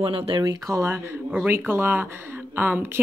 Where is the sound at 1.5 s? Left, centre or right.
Right.